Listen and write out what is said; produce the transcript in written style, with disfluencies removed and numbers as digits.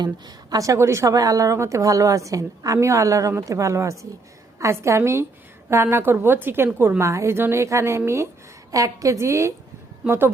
আশা করি সবাই আল্লাহর রহমতে ভালো আছেন। আমিও আল্লাহর রহমতে ভালো আছি। আজকে আমি রান্না করব চিকেন কোরমা। এই জন্য এখানে আমি 1 কেজি মতো।